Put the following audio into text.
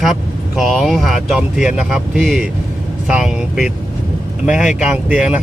ครับของหาดจอมเทียนนะครับที่ สั่งปิด ไม่ให้กางเตียงนะ